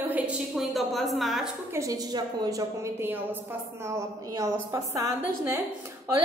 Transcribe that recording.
O retículo endoplasmático, que a gente já comentei em aulas passadas, né? Olha.